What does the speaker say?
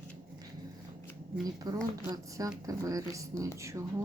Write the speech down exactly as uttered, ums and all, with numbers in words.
Дніпро, двадцяте вересня. Чого?